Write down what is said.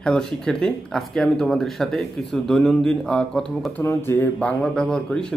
Hello শিক্ষার্থী, আজকে আমি তোমাদের সাথে কিছু দৈনন্দিন কথোপকথন যে বাংলা ব্যবহার করি।